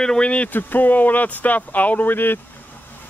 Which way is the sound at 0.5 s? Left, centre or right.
Left.